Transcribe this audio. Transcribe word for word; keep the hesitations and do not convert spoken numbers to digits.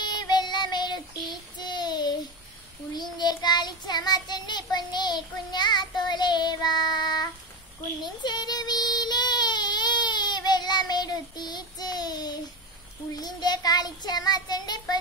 വെള്ളമെടുത്തീച്ച് ഉള്ളിന്റെ കാളിച്ച മാറ്റണ്ടേ പൊന്നെ കുഞ്ഞാത്തോലേവാ. കുന്നിൻ ചെരുവിലെ വെള്ളമെടുത്തീച്ച് ഉള്ളിന്റെ കാളിച്ച മാറ്റണ്ടേ.